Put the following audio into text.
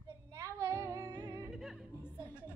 An hour. Such a